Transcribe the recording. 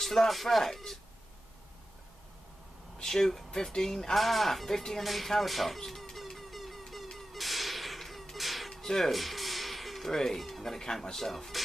To that effect. Shoot 15 enemy tower tops. 2, 3. I'm going to count myself.